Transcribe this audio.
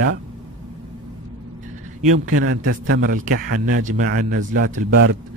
يمكن أن تستمر الكحة الناجمة عن نزلات البرد.